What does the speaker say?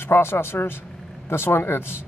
Processors. This one, it's